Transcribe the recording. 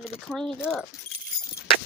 To be cleaned up.